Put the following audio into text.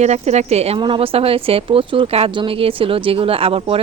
রাখতে রাখতে এমন অবস্থা হয়েছে, প্রচুর কাজ জমে গিয়েছিল, যেগুলো আবার পরে।